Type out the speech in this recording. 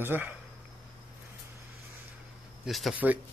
Esta fue.